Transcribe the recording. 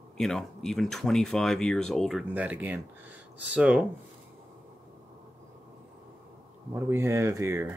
You know, even 25 years older than that again. So, what do we have here?